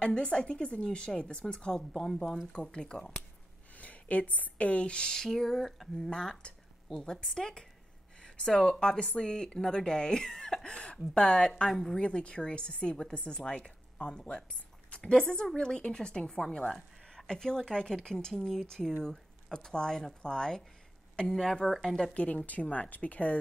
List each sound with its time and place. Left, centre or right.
0.0 s a woman's voice: centre
3.7 s a sound: left
4.4 s a woman's voice: left
11.7 s speech: centre
12.0 s a woman's voice: centre
22.1 s a woman's voice: left